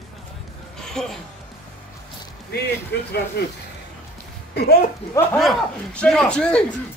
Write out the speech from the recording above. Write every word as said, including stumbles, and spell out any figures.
négy ötvenöt. Segítség!